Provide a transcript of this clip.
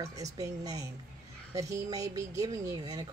is being named, that he may be giving you in